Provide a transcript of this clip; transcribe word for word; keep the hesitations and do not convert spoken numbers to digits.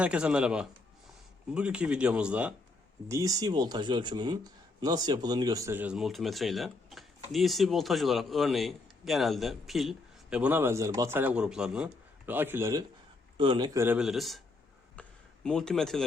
Herkese merhaba. Bugünkü videomuzda D C voltaj ölçümünün nasıl yapıldığını göstereceğiz multimetre ile. D C voltaj olarak örneği genelde pil ve buna benzer batarya gruplarını ve aküleri örnek verebiliriz. Multimetreler.